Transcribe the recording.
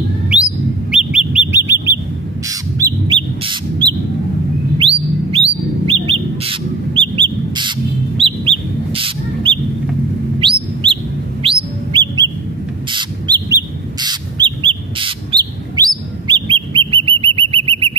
(no speech)